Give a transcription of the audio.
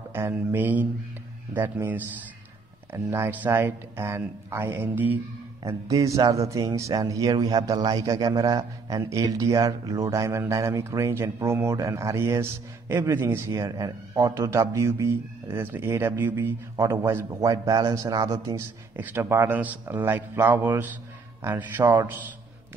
And main, that means night sight, and IND, and these are the things. And here we have the Leica camera and LDR, low diamond dynamic range, and pro mode and RES, everything is here. And auto WB, that's the AWB, auto white balance and other things, extra buttons like flowers and shorts.